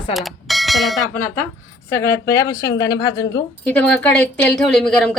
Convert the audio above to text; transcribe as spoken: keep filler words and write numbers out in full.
मसाला. चला आता आपण आता सगळ्यात पहिले आपण शेंगदाणे भाजून घेऊ. इथे बघा, कढईत तेल ठेवले मी गरम.